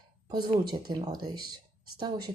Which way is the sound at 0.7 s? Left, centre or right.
Centre.